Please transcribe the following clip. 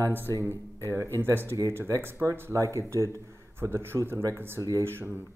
Financing investigative experts like it did for the Truth and Reconciliation